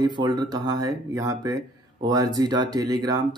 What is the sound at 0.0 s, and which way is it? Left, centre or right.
Speech, centre.